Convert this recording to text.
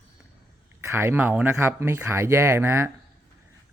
ขายเหมานะครับ ไม่ขายแยกนะฮะ